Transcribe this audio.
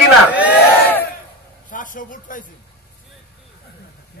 কিনা? 700 ভোট পাইছি।